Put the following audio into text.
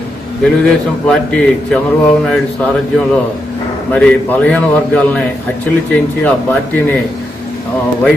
Telugu Desam party Chandrababu Naidu సారథ్యంలో మరి బలహీన వర్గాలని హత్యలు చేయించి ఆ పార్టీని.